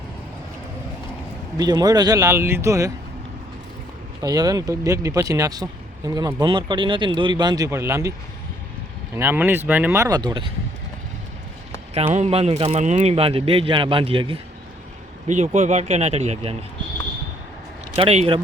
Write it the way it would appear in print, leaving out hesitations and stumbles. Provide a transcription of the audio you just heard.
બીજો મોયડો છે, લાલ લીધો છે. પછી હવે ને બે દી પછી નાખશું, કેમ કે એમાં ભમર કડી નથી ને દોરી બાંધવી પડે લાંબી. અને આ મનીષભાઈને મારવા દોડે, કાં હું બાંધું કાં મારી મમ્મી બાંધે, બે જ જણા બાંધી શકે, બીજો કોઈ વાટકે ના ચડી શકે. આને ચડે.